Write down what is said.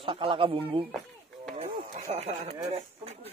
Sakalaka bum bum.